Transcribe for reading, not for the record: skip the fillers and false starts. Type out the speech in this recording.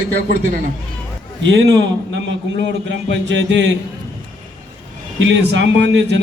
ಕೇಳ್ಕೊಡ್ತೀನಿ ಅಣ್ಣ. ಏನು ನಮ್ಮ ಕುಂಬಳಗೋಡು ಗ್ರಾಮ ಪಂಚಾಯತಿ ಇಲ್ಲಿ ಸಾಮಾನ್ಯ ಜನ.